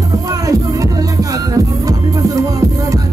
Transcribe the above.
ว่าในช่วงนี้บรรยากาศรอบนี้มาสนุกว่าเรา